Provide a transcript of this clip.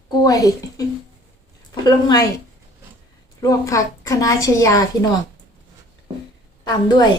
กล้วย ผลไม้ ลวกผักคะน้าชยาพี่น้อง ตามด้วย